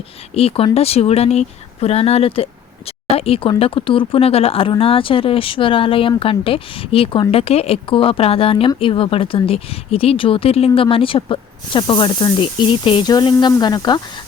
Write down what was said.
ఈ కొండ శివుడని పురాణాలు. ఈ కొండకు తూర్పున గల అరుణాచలేశ్వరాలయం కంటే ఈ కొండకే ఎక్కువ ప్రాధాన్యం ఇవ్వబడుతుంది. ఇది జ్యోతిర్లింగం అని చెప్పబడుతుంది. ఇది తేజోలింగం గనుక.